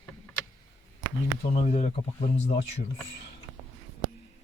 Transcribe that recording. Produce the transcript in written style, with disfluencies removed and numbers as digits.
20 tornavidayla kapaklarımızı da açıyoruz.